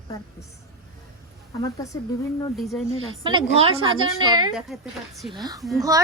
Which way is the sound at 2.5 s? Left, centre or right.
Centre.